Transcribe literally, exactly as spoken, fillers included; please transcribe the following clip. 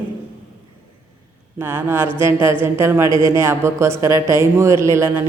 ನಾನು ಅರ್ಜೆಂಟ್ ಅರ್ಜೆಂಟಲ್ಲಿ ಮಾಡಿದ್ದೀನಿ, ಹಬ್ಬಕ್ಕೋಸ್ಕರ ಟೈಮೂ ಇರಲಿಲ್ಲ ನನಗೆ.